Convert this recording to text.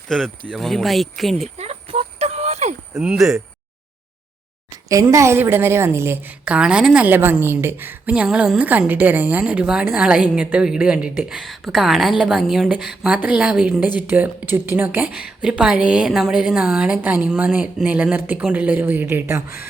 ഒരു ബൈക്കുണ്ട്. എന്ത്? എന്തായാലും ഇവിടം വരെ വന്നില്ലേ, കാണാനും നല്ല ഭംഗിയുണ്ട്. അപ്പോൾ ഞങ്ങളൊന്ന് കണ്ടിട്ട് വരാം. ഞാൻ ഒരുപാട് നാളായി ഇങ്ങനത്തെ വീട് കണ്ടിട്ട്. അപ്പോൾ കാണാനുള്ള ഭംഗിയുണ്ട്. മാത്രമല്ല ആ വീടിന്റെ ചുറ്റിനൊക്കെ ഒരു പഴയ നമ്മുടെ ഒരു നാടൻ തനിമ നിലനിർത്തിക്കൊണ്ടുള്ളൊരു വീട് കേട്ടോ.